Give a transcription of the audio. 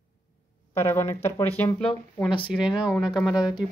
Para conectar, por ejemplo, una sirena o una cámara de tipo